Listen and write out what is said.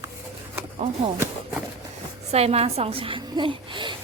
โอ้โห ใส่มาสองชั้น